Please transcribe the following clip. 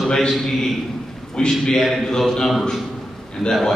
Of ACDE, we should be adding to those numbers in that way.